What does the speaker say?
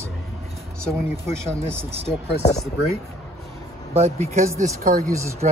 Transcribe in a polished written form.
So when you push on this, it still presses the brake. But because this car uses